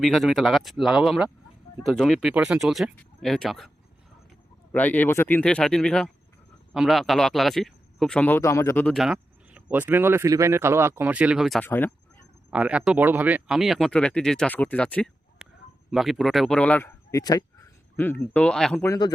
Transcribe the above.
বিঘা জমিতে লাগাবো আমরা। তো জমি প্রিপারেশান চলছে। এই হচ্ছে আখ। প্রায় এই বছর 3 থেকে 3.5 বিঘা আমরা কালো আখ লাগাচ্ছি। খুব সম্ভবত আমার যতদূর জানা, ওয়েস্ট বেঙ্গলে ফিলিপাইনের কালো আখ কমার্শিয়ালিভাবে চাষ হয় না। আর এত বড়োভাবে আমি একমাত্র ব্যক্তি যে চাষ করতে যাচ্ছি, বাকি পুরোটা উপরওয়ালার ইচ্ছাই। তো এখন পর্যন্ত।